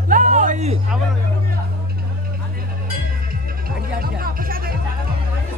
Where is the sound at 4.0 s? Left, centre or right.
Right.